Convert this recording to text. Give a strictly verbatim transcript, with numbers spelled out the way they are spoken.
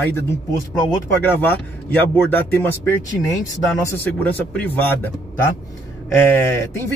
Ida de um posto para o outro para gravar e abordar temas pertinentes da nossa segurança privada, tá? É, tem vídeo.